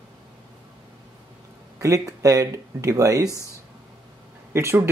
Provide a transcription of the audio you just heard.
Click add device. It should